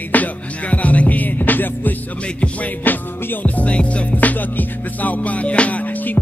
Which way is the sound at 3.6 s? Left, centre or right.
Left.